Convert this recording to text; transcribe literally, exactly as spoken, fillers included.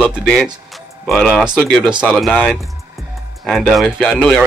Love to dance, but uh, I still give it a solid nine. And um, if y'all knew,